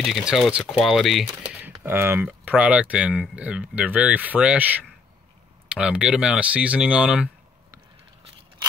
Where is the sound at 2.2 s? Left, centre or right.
Right.